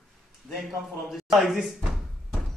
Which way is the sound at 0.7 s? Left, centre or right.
Centre.